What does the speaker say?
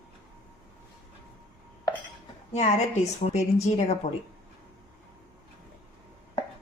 ഇനി 1/2 ടീസ്പൂൺ പെരിഞ്ജീരകപ്പൊടി.